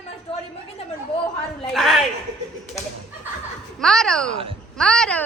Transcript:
Story મૂકીને મને બહુ સારું લાગ્યું. મારો મારો.